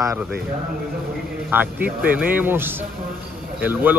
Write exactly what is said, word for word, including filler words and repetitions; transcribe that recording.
Tarde. Aquí tenemos el vuelo.